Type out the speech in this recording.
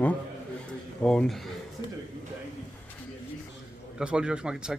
Ne? Und das wollte ich euch mal gezeigt.